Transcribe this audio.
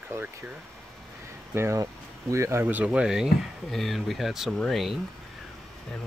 Color Cure. Now, I was away and we had some rain, and